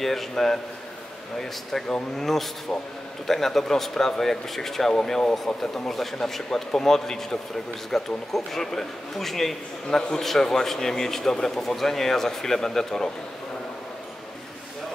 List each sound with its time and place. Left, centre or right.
0.0 s a man's voice: centre
2.7 s speech: centre
3.3 s speech: centre